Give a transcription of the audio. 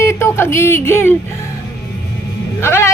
Ito, kagigil. Akala.